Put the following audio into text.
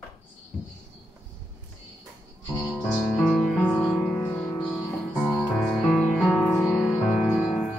(no speech)